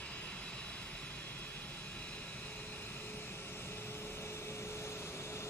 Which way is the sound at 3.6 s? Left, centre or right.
Left.